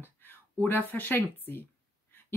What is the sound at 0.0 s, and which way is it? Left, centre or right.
Speech, left.